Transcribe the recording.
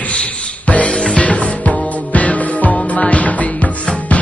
Faces fall before my feet.